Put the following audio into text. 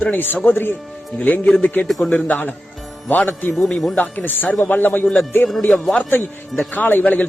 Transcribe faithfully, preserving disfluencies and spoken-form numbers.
சகோதரியே, நீங்கள் எங்கிருந்து கேட்டுக்கொண்டிருந்தாலும் வானத்தையும் பூமியும் உண்டாக்கின சர்வ வல்லமையுள்ள தேவனுடைய வார்த்தை இந்த காலை வேளையில்.